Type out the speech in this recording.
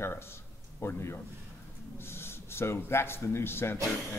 Paris or New York. So that's the new center.